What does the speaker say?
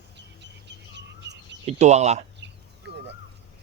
อีกตัวล่ะ นี่เนี่ย